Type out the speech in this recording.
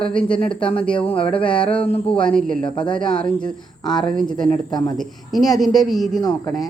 6.5 inch തന്നെ എടുത്താൽ മതിയാവും. അവിടെ വേറെ ഒന്നും പോകാനില്ലല്ലോ. അപ്പോൾ അതൊരു 6 ഇഞ്ച് 6.5 ഇഞ്ച് തന്നെ എടുത്താൽ മതി. ഇനി അതിന്റെ വീതി നോക്കണേ.